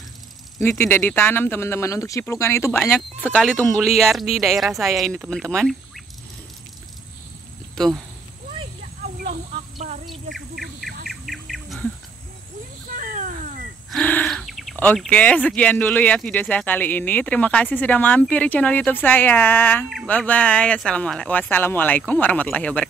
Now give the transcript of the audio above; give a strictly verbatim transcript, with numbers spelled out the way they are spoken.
Ini tidak ditanam teman-teman. Untuk ciplukan itu banyak sekali tumbuh liar di daerah saya ini teman-teman. Tuh. Woi, ya Allahu Akbar, dia sudah duduk di asli. Oke, sekian dulu ya video saya kali ini. Terima kasih sudah mampir di channel YouTube saya. Bye-bye. Assalamualaikum. Wassalamualaikum warahmatullahi wabarakatuh.